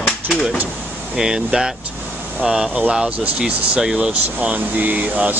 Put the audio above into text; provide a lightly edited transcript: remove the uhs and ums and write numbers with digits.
To it, and that allows us to use the cellulose on the